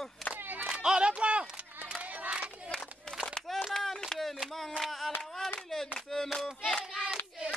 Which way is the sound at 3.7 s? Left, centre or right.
Centre.